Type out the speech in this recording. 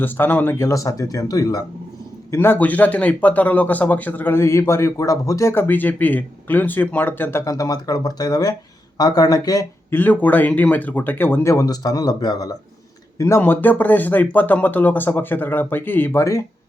ಸ್ಥಾನವನ್ನು ಗೆಲ್ಲೋ ಸಾಧ್ಯತೆ ಅಂತೂ ಇಲ್ಲ. ಇನ್ನು ಗುಜರಾತಿನ 26 ಲೋಕಸಭಾ ಕ್ಷೇತ್ರಗಳಲ್ಲಿ ಈ ಬಾರಿಯೂ ಕೂಡ ಬಹುತೇಕ BJP clean sweep ಮಾಡುತ್ತೆ ಅಂತಕ್ಕಂಥ ಮಾತುಗಳು ಬರ್ತಾ ಇದ್ದಾವೆ. ಆ ಕಾರಣಕ್ಕೆ ಇಲ್ಲಿಯೂ ಕೂಡ ಇಂಡಿ ಮೈತ್ರಿಕೂಟಕ್ಕೆ ಒಂದೇ ಒಂದು ಸ್ಥಾನ ಲಭ್ಯ ಆಗಲ್ಲ. ಇನ್ನು ಮಧ್ಯಪ್ರದೇಶದ 29 ಲೋಕಸಭಾ ಕ್ಷೇತ್ರಗಳ ಪೈಕಿ ಈ ಬಾರಿ